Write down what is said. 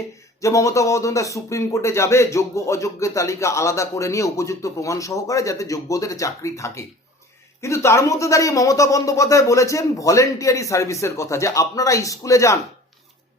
যে মমতা বন্দ্যোপাধ্যায় সুপ্রিম কোর্টে যাবে যোগ্য অযোগ্যের তালিকা আলাদা করে নিয়ে উপযুক্ত প্রমাণ সহকারে, যাতে যোগ্যদের চাকরি থাকে। কিন্তু তার মধ্যে দাঁড়িয়ে মমতা বন্দ্যোপাধ্যায় বলেছেন ভলেন্টিয়ারি সার্ভিসের কথা, যে আপনারা স্কুলে যান।